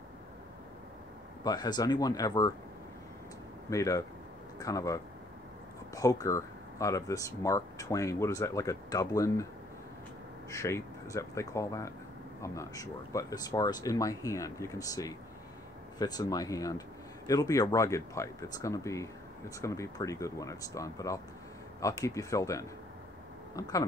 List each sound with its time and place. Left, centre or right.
1.4 s speech: centre
3.7 s speech: centre
10.5 s speech: centre